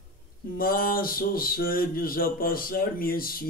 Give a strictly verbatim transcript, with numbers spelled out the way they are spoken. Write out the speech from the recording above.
Mas os anos ao passar me.